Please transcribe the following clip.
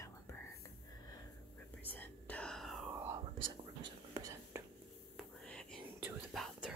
Ellenberg. Represent, represent, represent, represent. Into the bathroom.